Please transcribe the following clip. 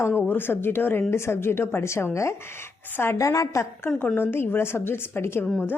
அவங்க ஒரு சப்ஜெக்டோ ரெண்டு சப்ஜெக்டோ படித்தவங்க சடனாக டக்குன்னு கொண்டு வந்து இவ்வளோ சப்ஜெக்ட்ஸ் படிக்கும் போது.